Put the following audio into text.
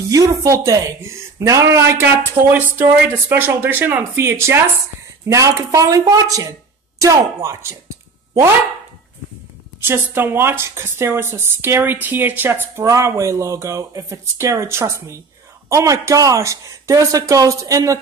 Beautiful day. Now that I got Toy Story, the special edition on VHS, now I can finally watch it. Don't watch it. What? Just don't watch, because there was a scary THX Broadway logo. If it's scary, trust me. Oh my gosh, there's a ghost in the